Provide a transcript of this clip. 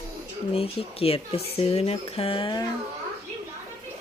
นี้ขี้เกียจไปซื้อนะคะ